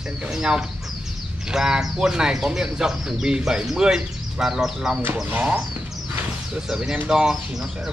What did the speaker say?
Xen kẽ với nhau. Và khuôn này có miệng rộng phủ bì 70 và lọt lòng của nó, cơ sở bên em đo thì nó sẽ được.